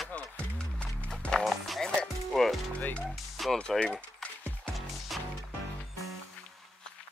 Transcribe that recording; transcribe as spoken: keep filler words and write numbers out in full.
Uh, Aim it. what? The vape. It's on the table.